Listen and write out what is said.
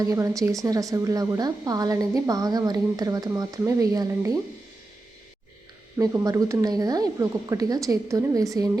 అలాగే మనం చేసిన రసగుల్లా కూడా పాలు అనేది బాగా మరిగిన తర్వాత మాత్రమే వేయాలండి. మీకు మరుగుతున్నాయి కదా, ఇప్పుడు ఒక్కొక్కటిగా చేతితోనే వేసేయండి.